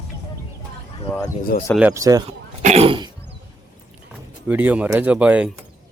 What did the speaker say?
તો આજે જો સ્લેબ છે, વિડીયોમાં રહેજો ભાઈ.